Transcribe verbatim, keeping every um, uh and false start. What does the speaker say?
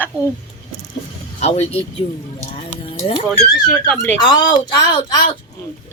Ako. I will eat you. Oh, this is your tablet. Ouch! Ouch! Ouch! Mm.